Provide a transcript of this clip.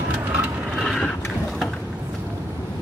(no speech)